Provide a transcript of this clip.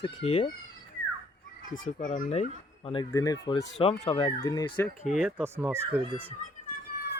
খেয়ে কিছু করার নেই, অনেক দিনের পরিশ্রম সব একদিনে এসে খেয়ে তছনছ করে দিয়েছে।